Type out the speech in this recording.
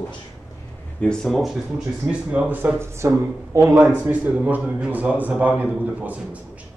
Slučaj. Jer sam opšti slučaj smislio, a onda sad sam online smislio da možda bi bilo zabavnije da bude poseban slučaj.